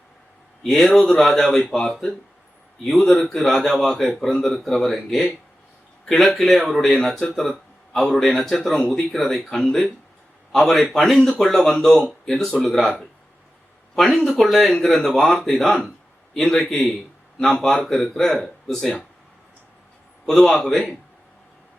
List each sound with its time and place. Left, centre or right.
0.6 s a man's voice: centre
20.2 s a man's voice: centre